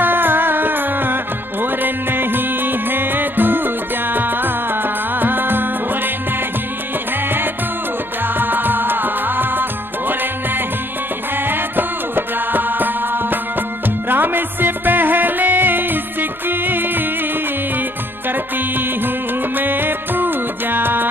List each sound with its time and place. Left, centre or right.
0.0 s music: right
8.4 s music: right
19.5 s music: right